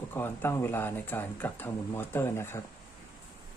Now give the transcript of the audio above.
อุปกรณ์ตั้งเวลาในการกลับทางหมุนมอเตอร์นะครับ